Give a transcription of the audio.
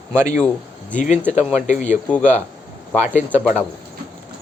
మరియు జీవించటం వంటివి ఎక్కువగా పాటించబడవు.